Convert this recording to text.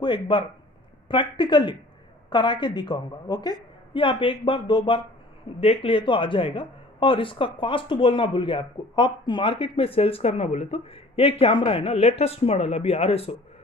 एक बार प्रैक्टिकली करा के दिखाऊंगा। ओके, ये आप एक बार दो बार देख लिए तो आ जाएगा। और इसका कॉस्ट बोलना भूल गया आपको। आप मार्केट में सेल्स करना बोले तो ये कैमरा है ना, लेटेस्ट मॉडल अभी RSO।